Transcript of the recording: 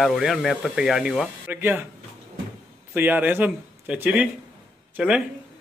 हो रहे हैं और मैं अब तक तैयार नहीं हुआ। प्रज्ञा तैयार है सब? चाची जी चले।